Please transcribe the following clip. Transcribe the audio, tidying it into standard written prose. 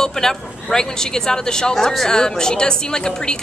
Open up right when she gets out of the shelter. Absolutely. She does seem like a pretty